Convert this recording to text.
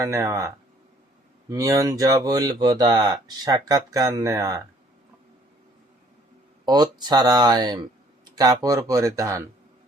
নেওয়া। মিয়নজবুল বোদা সাক্ষাৎকার নেওয়া। ওতছারাইম কাপড় পরিধান।